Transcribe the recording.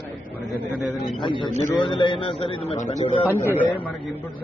మనకి ఎందుకంటే ఏదైనా ఇన్పుట్ ఎన్ని రోజులైనా సరే ఇది మరి పనికిరాదు. అంటే మనకి ఇన్పుట్.